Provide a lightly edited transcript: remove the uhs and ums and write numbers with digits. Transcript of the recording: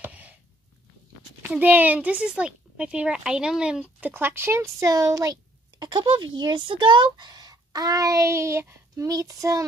And then this is like my favorite item in the collection. So like a couple of years ago, I made some.